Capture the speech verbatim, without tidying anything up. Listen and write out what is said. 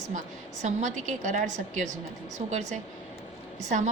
સંમતિ કે કરાર શક્ય જ નથી. શું કરશે? સામા.